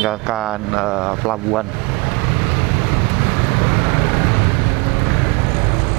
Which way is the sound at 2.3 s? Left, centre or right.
Centre.